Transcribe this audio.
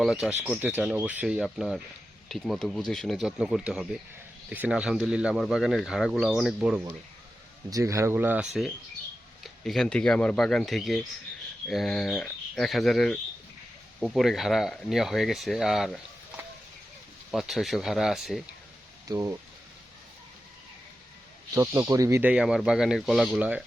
কলা চাষ করতে চান অবশ্যই আপনার ঠিকমতো বুঝে শুনে যত্ন করতে হবে। দেখছেন আলহামদুলিল্লাহ আমার বাগানের ঘাড়াগুলো অনেক বড় বড়, যে ঘাড়াগুলো আছে এখান থেকে আমার বাগান থেকে 1000-এর উপরে ঘাড়া নেওয়া হয়ে গেছে, আর 500-600 ঘাড়া আছে। তো যত্ন করি বিদায় আমার বাগানের কলাগুলা।